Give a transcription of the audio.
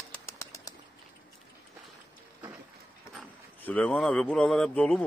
Süleyman abi buralar hep dolu mu?